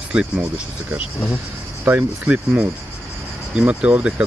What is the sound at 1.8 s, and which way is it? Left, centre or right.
Speech, right.